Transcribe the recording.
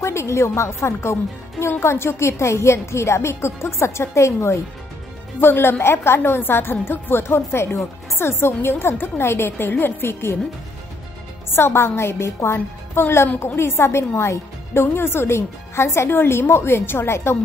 Quyết định liều mạng phản công, nhưng còn chưa kịp thể hiện thì đã bị cực thức giật cho tê người. Vương Lâm ép gã nôn ra thần thức vừa thôn phệ được, sử dụng những thần thức này để tế luyện phi kiếm. Sau 3 ngày bế quan, Vương Lâm cũng đi ra bên ngoài. Đúng như dự định, hắn sẽ đưa Lý Mộ Uyển trở lại tông.